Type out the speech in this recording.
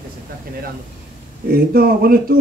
Que se está generando. No, bueno, esto.